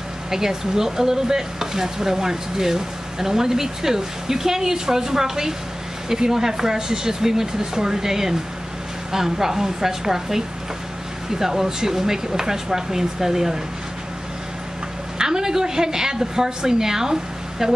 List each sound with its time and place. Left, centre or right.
0.3 s stir: centre
15.1 s a woman's voice: right